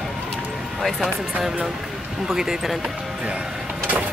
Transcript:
Hoy estamos empezando el vlog un poquito diferente. Yeah.